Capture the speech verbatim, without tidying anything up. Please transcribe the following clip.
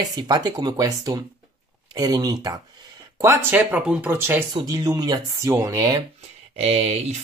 Fate come questo eremita. Qua c'è proprio un processo di illuminazione, eh, il